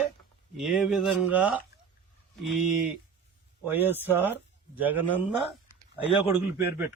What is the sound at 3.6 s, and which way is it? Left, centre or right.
A man's voice, centre.